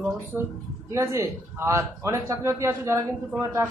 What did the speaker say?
অবশ্যই, ঠিক আছে? আর অনেক ছাত্রছাত্রী আছে যারা কিন্তু তোমার টাস্ক।